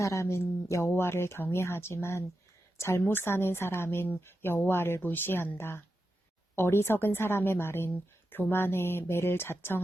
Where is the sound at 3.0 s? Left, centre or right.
Left.